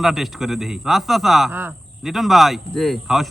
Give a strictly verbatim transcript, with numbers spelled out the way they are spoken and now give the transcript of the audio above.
Test করে দেখি। রাজ চাচা, হ্যাঁ। লিটন ভাই, জি। খাওয়া।